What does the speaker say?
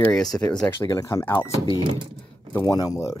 Curious if it was actually going to come out to be the 1 ohm load.